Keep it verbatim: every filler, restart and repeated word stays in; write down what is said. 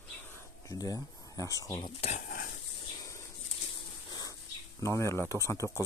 Juda yaxshi holatda. Nomerlar to'qson to'qqiz.